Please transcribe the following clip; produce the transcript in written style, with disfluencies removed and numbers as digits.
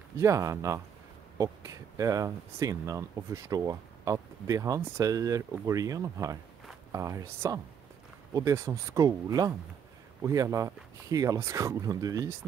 Hjärna och sinnen och förstå att det han säger och går igenom här är sant. Och det som skolan och hela skolundervisningen.